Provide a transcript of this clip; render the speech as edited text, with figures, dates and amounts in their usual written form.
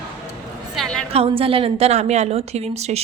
खाऊन झाल्यानंतर आम्ही आलो थिविम स्टेशन.